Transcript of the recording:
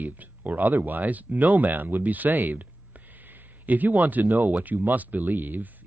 Or otherwise no man would be saved. If you want to know what you must believe,